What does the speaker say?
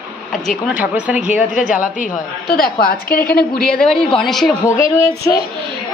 আর যে কোনো ঠাকুরের স্থানে ঘিয়ের বাতিটা জ্বালাতেই হয়। তো দেখো আজকের এখানে গুড়িয়াদের বাড়ির গণেশের ভোগে রয়েছে।